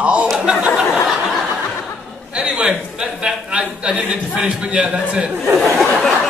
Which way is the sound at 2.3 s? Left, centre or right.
Centre.